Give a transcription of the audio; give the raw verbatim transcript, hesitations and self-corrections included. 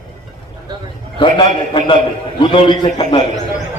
Khandagale, Khandagale, गुणवडीचे Khandagale.